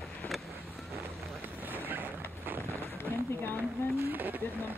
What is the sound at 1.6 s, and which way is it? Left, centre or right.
Vehicle, right.